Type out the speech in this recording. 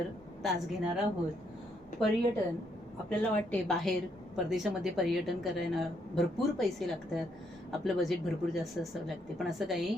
तास घेणार आहोत. पर्यटन, आपल्याला वाटते बाहेर परदेशामध्ये पर्यटन करायला भरपूर पैसे लागतात, आपलं बजेट भरपूर जास्त असावं लागते, पण असं काही.